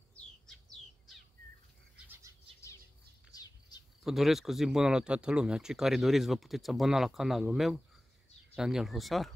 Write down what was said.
Vă doresc o zi bună la toată lumea. Cei care doriți vă puteți abona la canalul meu, Daniel Husar.